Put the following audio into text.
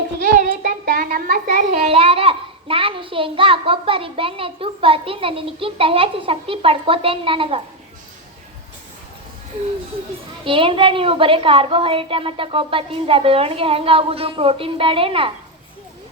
ಹೆಚ್ಚಿಗೆ ಇರತಂತ ನಮ್ಮ ಸರ್ ಹೇಳ್ಯಾರ. ನಾನು ಶೇಂಗಾ, ಕೊಬ್ಬರಿ, ಬೆಣ್ಣೆ, ತುಪ್ಪ ತಿಂದ ನಿನಕ್ಕಿಂತ ಹೆಚ್ಚು ಶಕ್ತಿ ಪಡ್ಕೋತೇನೆ ನನಗ. ಏನ್ರ ನೀವು ಬರೇ ಕಾರ್ಬೋಹೈಡ್ರೇಟ ಮತ್ತ ಕೊಬ್ಬ ತಿಂದ್ರ ಬೆಳವಣಿಗೆ ಹೆಂಗ ಆಗುದು? ಪ್ರೋಟೀನ್ ಬ್ಯಾಡೇನ?